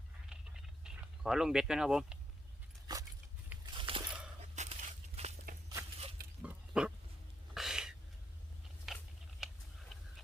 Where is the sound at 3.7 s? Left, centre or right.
Right.